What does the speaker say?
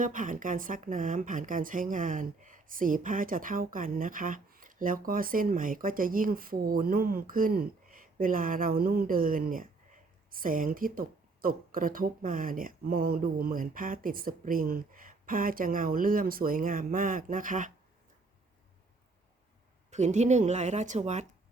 มื่อผ่านการซักน้ำผ่านการใช้งาน สีผ้าจะเท่ากันนะคะ แล้วก็เส้นไหมก็จะยิ่งฟูนุ่มขึ้น เวลาเรานุ่งเดินเนี่ย แสงที่ตกกระทบมาเนี่ยมองดูเหมือนผ้าติดสปริง ผ้าจะเงาเลื่อมสวยงามมากนะคะ ผืนที่ 1 ลายราชวัตร